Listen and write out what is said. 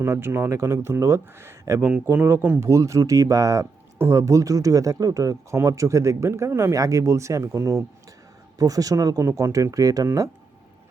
শোনার জন্য অনেক অনেক ধন্যবাদ। এবং কোনো রকম ভুল ত্রুটি হয়ে থাকলে ওটা ক্ষমার চোখে দেখবেন, কারণ আমি আগে বলছি আমি কোনো প্রফেশনাল কোনো কন্টেন্ট ক্রিয়েটার না।